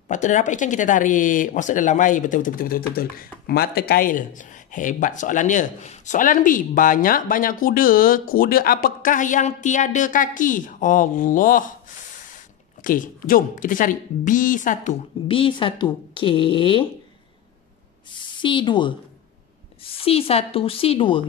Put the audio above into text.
Lepas tu dah dapat ikan, kita tarik. Masuk dalam air. Betul, betul, betul, betul, betul. Mata kail. Hebat soalan dia. Soalan B. Banyak-banyak kuda. Kuda apakah yang tiada kaki? Allah. Okey, jom kita cari B1. B1 K C2. C1 C2.